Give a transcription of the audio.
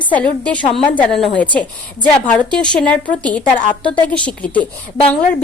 Salute দিয়ে সম্মান জানানো হয়েছে, যা ভারতীয় সেনার প্রতি তার আত্মত্যাগের স্বীকৃতি। বাংলার।